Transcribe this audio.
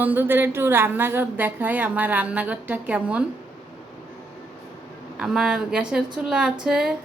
বন্ধুদের একটু রান্নাঘর দেখাই, আমার রান্নাঘরটা কেমন। আমার গ্যাসের চুলা আছে।